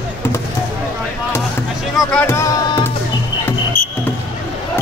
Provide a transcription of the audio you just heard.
信号変わります。